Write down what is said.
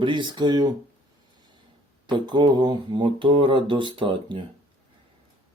Обрізкою такого мотора достатньо.